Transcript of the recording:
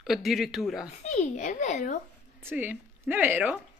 Addirittura. Sì, è vero? Sì, è vero?